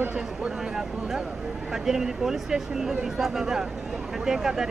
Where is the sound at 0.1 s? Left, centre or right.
Centre.